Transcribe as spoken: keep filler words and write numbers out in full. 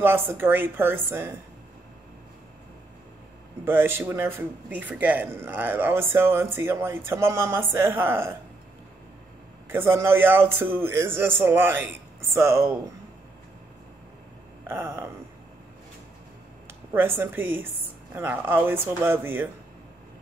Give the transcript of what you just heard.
Lost a great person, but she would never be forgotten. I always tell Auntie, I'm like, tell my mom I said hi. 'Cause I know y'all two is just alike. So, um, rest in peace. And I always will love you.